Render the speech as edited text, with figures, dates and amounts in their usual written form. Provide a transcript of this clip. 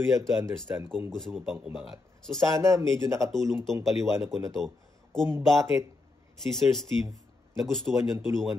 You have to understand kung gusto mo pang umangat. So sana medyo nakatulong tong paliwanag ko na to kung bakit si Sir Steve nagustuhan niyang tulungan.